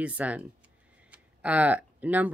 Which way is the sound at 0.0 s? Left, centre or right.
Centre.